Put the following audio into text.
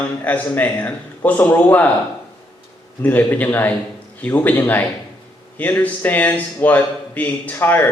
As a man. เพราะทรงรู้ว่าเหนื่อยเป็นยังไง หิวเป็นยังไง He understands what being tired